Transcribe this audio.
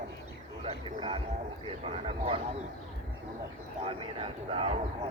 ศูนย์ราชการกรุงเทพมหานคร โดยมีนางสาว